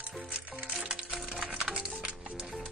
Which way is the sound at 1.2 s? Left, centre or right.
Centre.